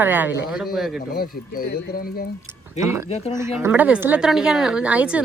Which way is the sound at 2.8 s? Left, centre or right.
Centre.